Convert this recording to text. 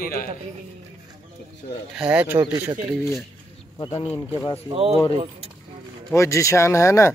है, छोटी छतरी भी है, पता नहीं इनके पास। वो जिशान है ना।